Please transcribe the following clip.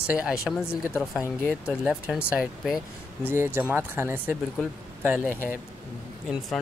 से आयशा मंजिल की तरफ आएंगे तो left hand side पे ये जमात खाने से बिल्कुल पहले है, इन फ्रंट।